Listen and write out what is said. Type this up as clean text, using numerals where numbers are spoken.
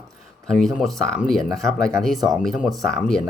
มีทั้งหมด 3 เหรียญนะครับ รายการที่ 2 มีทั้งหมด 3 เหรียญ